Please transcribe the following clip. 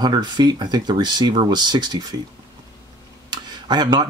100 feet. I think the receiver was 60 feet. I have not